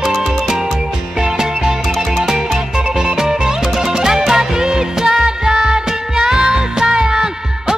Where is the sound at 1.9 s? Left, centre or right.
Centre.